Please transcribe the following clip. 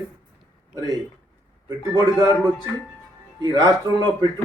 మరి పెట్టుబడిదారులు వచ్చి ఈ రాష్ట్రంలో.